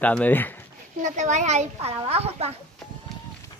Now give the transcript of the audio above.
Está medio. No te vayas a ir para abajo, pa.